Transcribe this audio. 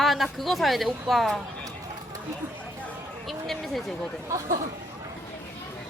아, 나 그거 사야 돼, 오빠. 입냄새 제거돼.